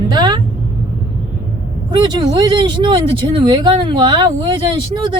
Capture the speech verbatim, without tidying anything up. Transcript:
그리고 지금 우회전 신호가 있는데 쟤는 왜 가는 거야? 우회전 신호등.